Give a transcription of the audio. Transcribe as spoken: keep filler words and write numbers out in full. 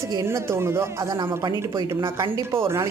என்ன தோணுதோ அதை நம்ம பண்ணிட்டு போயிட்டோம்னா கண்டிப்பாக ஒரு நாள்.